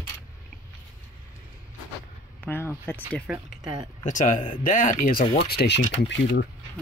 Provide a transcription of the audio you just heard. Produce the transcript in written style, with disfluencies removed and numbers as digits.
Wow, that's different. Look at that. That is a workstation computer.